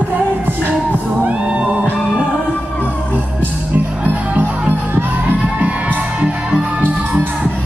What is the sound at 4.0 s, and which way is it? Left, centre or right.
Music, right.